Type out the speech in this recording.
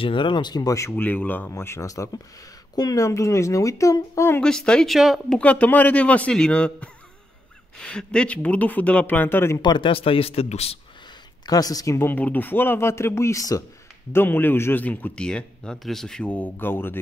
General, am schimbat și uleiul la mașina asta acum. Cum ne-am dus noi să ne uităm, am găsit aici bucată mare de vaselină. Deci burduful de la planetară din partea asta este dus. Ca să schimbăm burduful ăla, va trebui să dăm uleiul jos din cutie, da? Trebuie să fie o gaură de